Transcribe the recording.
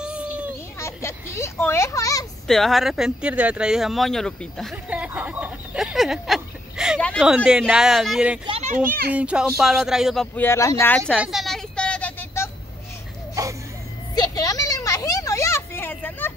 Hija, es que aquí o eso es. Te vas a arrepentir de haber traído ese moño, Lupita. Condenada, miren, un pincho, un palo ha traído para apoyar las nachas. Las historias de TikTok. Si es que ya me lo imagino, ya, fíjense, ¿no?